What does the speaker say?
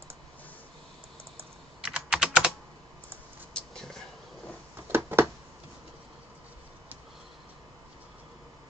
Okay.